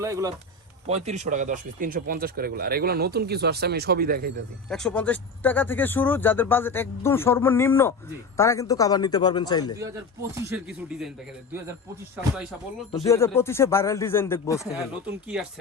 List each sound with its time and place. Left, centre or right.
0.0 s speech: centre
0.9 s speech: centre
4.7 s speech: centre
10.3 s speech: centre
12.9 s speech: centre
14.7 s speech: centre